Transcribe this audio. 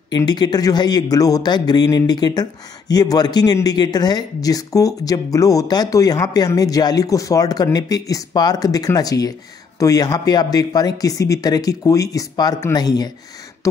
Indicator जो है ये ग्लो होता है, ग्रीन इंडिकेटर। ये वर्किंग इंडिकेटर है जिसको जब ग्लो होता है तो यहाँ पे हमें जाली को शॉर्ट करने पे स्पार्क दिखना चाहिए। तो यहाँ पे आप देख पा रहे हैं किसी भी तरह की कोई स्पार्क नहीं है। तो